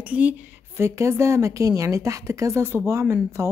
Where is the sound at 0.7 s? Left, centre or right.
Right.